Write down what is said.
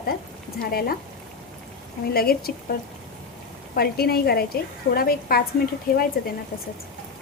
झाऱ्याला. आणि लगेच पलटी नाही करायचे, थोडा एक 5 मिनिटं ठेवायचं त्यांना तसंच.